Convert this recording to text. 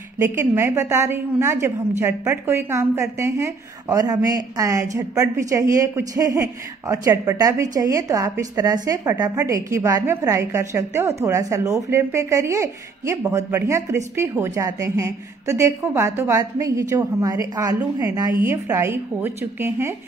लेकिन मैं बता रही हूँ ना, जब हम झटपट कोई काम करते हैं और हमें झटपट भी चाहिए कुछ है और चटपटा भी चाहिए, तो आप इस तरह से फटाफट एक ही बार में फ्राई कर सकते हो। थोड़ा सा लो फ्लेम पे करिए, ये बहुत बढ़िया क्रिस्पी हो जाते हैं। तो देखो बातों बात में ये जो हमारे आलू हैं ना, ये फ्राई हो चुके हैं।